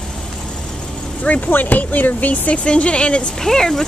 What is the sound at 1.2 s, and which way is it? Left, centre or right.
Speech, left.